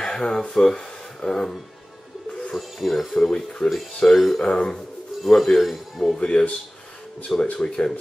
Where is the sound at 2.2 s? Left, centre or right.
Left.